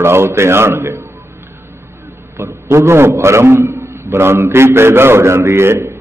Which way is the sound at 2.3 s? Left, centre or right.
Right.